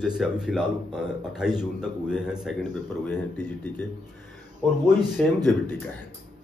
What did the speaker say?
जैसे अभी फिलहाल 28 जून तक हुए हैं, सेकंड पेपर हुए हैं टीजीटी के, और वही सेम जेबीटी का है।